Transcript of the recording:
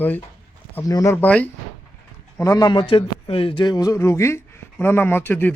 আপনি ওনার ভাই, ওনার নাম হচ্ছে এই যে রোগী, ওনার নাম হচ্ছে।